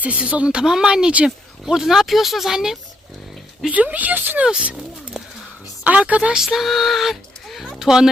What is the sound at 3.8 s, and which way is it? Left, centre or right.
Speech, right.